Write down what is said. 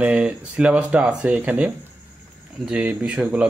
সিলেবাসটা আছে এখানে, যে বিষয়গুলো।